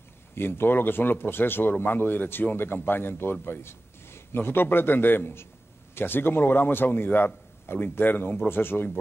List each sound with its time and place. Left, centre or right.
0.3 s a man's voice: left